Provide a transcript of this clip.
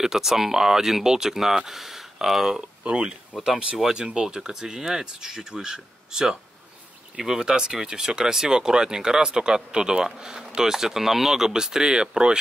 Этот сам один болтик на руль. Вот там всего один болтик отсоединяется чуть-чуть выше. Все. И вы вытаскиваете все красиво, аккуратненько. Раз, только оттуда. То есть это намного быстрее, проще.